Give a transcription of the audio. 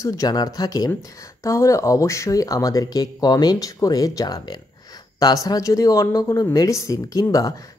জানার থাকে তাহলে অবশ্যই আমাদেরকে কমেন্ট করে জানাবেন। তাছাড়া যদি অন্য কোনো মেডিসিন কিংবা